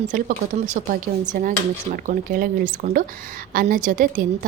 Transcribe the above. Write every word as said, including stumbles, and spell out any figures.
ಒಂದು ಸ್ವಲ್ಪ ಕೊತ್ತಂಬರಿ ಸೊಪ್ಪು ಹಾಕಿ ಒಂದು ಚೆನ್ನಾಗಿ ಮಿಕ್ಸ್ ಮಾಡ್ಕೊಂಡು ಕೆಳಗೆ ಇಳಿಸ್ಕೊಂಡು ಅನ್ನದ ಜೊತೆ ತಿಂತಾ.